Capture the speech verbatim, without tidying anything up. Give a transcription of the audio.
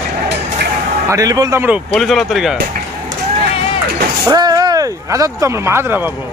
అటు వెళ్ళిపోను తమ్ముడు, పోలీసు వాళ్ళు వస్తారు ఇక. రే అదొద్దు తమ్ముడు, మాదిరా బాబు.